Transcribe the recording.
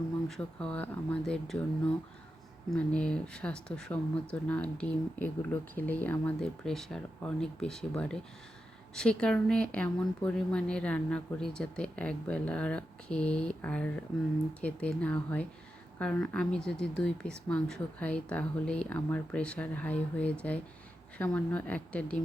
মাংস খাওয়া আমাদের জন্য মানে স্বাস্থ্যসম্মত না। ডিম এগুলো খেলেই আমাদের প্রেশার অনেক বেশি বাড়ে। সে কারণে এমন পরিমাণে রান্না করি যাতে একবেলা খেয়েই আর খেতে না হয়। কারণ আমি যদি 2 পিস মাংস খাই তাহলেই আমার প্রেশার হাই হয়ে যায়। সামান্য একটা ডিম।